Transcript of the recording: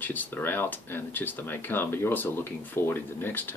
Chits that are out and the chits that may come, but you're also looking forward into next turn.